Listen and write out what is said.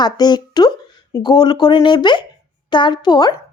হাতে একটু গোল করে নেবে, তারপর।